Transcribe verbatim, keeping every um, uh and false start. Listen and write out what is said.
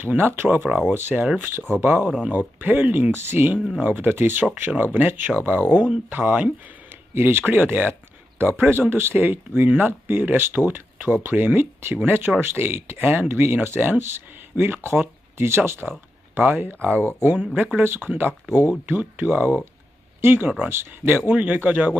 Do not trouble ourselves about an appalling scene of the destruction of nature of our own time. It is clear that the present state will not be restored to a primitive natural state, and we, in a sense, will court disaster by our own reckless conduct or due to our ignorance. 네, 오늘 여기까지 하고.